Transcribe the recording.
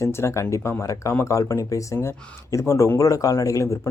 இருந்துச்சுன்னா கண்டிப்பாக மறக்காமல் கால் பண்ணி பேசுங்க. இது போன்ற உங்களோட கால்நடைகளும் விற்பனை.